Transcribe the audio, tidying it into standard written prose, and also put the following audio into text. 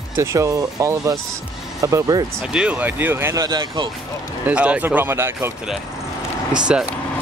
To show all of us about birds. I do, and my Diet Coke. I also brought my Diet Coke today. He's set.